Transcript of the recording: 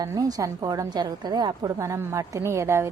చనిపోవడం జరుగుతుంది. అప్పుడు మనం మట్టిని యథావిధిగా.